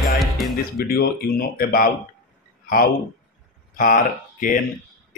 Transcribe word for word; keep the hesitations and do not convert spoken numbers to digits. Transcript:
Guys, in this video you know about how far can